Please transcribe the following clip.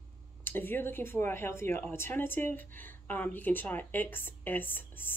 If you're looking for a healthier alternative, you can try XS.